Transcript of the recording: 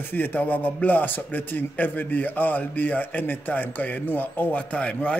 Theatre, we a go blast up di ting every day, all day and anytime, 'cause yuh know a our time, right?